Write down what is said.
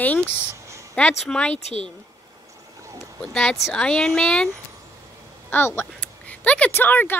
Thanks. That's my team. That's Iron Man. Oh, what? The guitar guy.